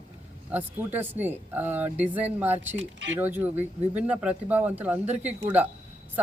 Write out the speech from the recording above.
ఆ స్కూటర్స్ని డిజైన్ మార్చి ఈరోజు విభిన్న ప్రతిభావంతులందరికీ కూడా.